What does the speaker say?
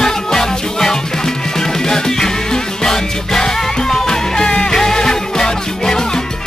What you want, let you use what you got. Get what you want.